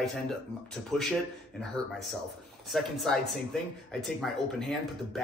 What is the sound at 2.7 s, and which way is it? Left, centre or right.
Speech, centre.